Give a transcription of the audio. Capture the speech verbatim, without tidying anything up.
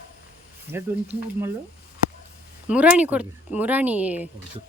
Net ಒಂಚೂರು ಮಲ್ಲು. ಮುರಾಣಿ ಕೊಡ್ ಮುರಾಣಿ.